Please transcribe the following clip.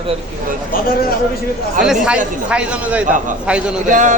বাজারে আরো বেশি। মানে সাইজ অনুযায়ী দাম, সাইজ অনুযায়ী।